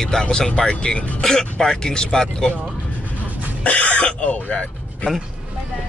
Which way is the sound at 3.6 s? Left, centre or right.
Left.